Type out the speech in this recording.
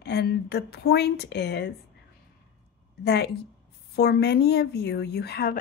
And the point is that for many of you, you have